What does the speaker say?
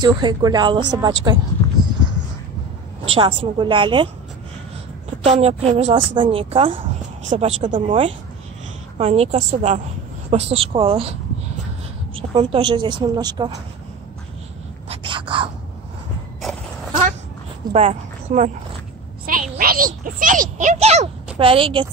Ксюхой гуляла, собачкой. Час мы гуляли. Потом я привезла сюда Ника, собачка домой, а Ника сюда, после школы. Чтобы он тоже здесь немножко побегал. Б. Come on. Say ready, get ready, here we go. Ready, get.